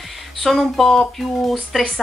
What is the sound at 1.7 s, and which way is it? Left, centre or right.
Speech, centre.